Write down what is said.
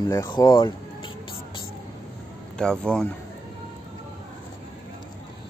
לאכול, תיאבון.